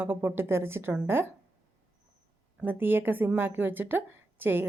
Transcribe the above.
ഒക്കെ പൊട്ടിത്തെറിച്ചിട്ടുണ്ട്. അപ്പം തീയൊക്കെ സിമ്മാക്കി വെച്ചിട്ട് ചെയ്യുക.